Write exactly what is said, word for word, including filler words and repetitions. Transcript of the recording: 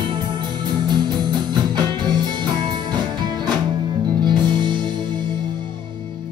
(no speech)